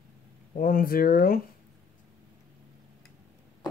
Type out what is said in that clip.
1 0.